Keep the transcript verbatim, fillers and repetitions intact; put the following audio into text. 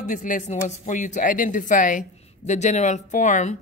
This lesson was for you to identify the general form.